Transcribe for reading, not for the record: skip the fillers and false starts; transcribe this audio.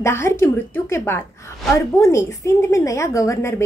दाहर की मृत्यु के बाद अरबों ने सिंध में नया गवर्नर।